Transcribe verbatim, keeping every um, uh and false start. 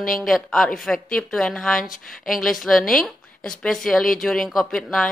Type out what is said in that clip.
That are effective to enhance English learning, especially during COVID.